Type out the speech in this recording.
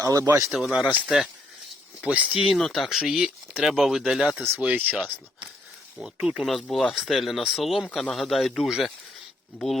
Але бачите, вона росте постійно, так що її треба видаляти своєчасно. От, тут у нас була встелена соломка, нагадаю, дуже було.